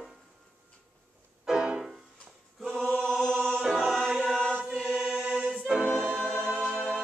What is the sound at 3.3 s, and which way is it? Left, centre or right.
Choir, right.